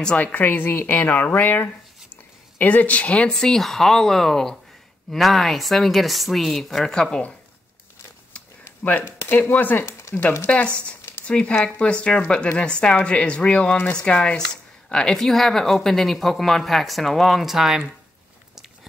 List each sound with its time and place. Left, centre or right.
0.2 s a woman's voice: left
3.3 s a woman's voice: centre
9.3 s a woman's voice: left
10.5 s speech: left
15.1 s a woman's voice: centre